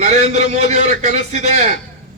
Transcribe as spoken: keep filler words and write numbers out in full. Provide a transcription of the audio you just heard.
ನರೇಂದ್ರ ಮೋದಿ ಅವರ ಕನಸಿದೆ.